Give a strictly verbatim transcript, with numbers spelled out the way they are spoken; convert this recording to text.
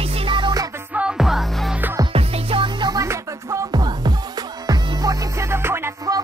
I don't ever slow up. I stay young, no, I never grow up. I keep working to the point I throw.